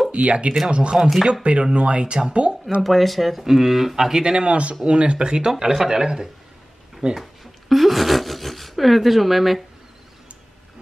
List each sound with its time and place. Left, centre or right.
0.1 s speech: right
2.8 s speech: centre
4.2 s a man's voice: right
7.6 s speech: centre